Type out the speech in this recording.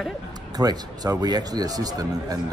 Correct. So we actually assist them and